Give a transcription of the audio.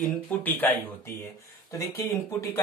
Input इकाई होती है। तो देखिए इनपुट इकाई।